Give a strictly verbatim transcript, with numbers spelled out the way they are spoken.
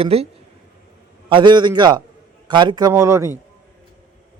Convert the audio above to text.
అదేవిధంగా కార్యక్రమంలోని.